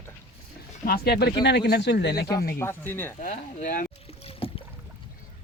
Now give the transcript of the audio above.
মাছকে একবারে কিনারে কিনারে চলে যায় না কেমন নাকি? পাচ্ছি না।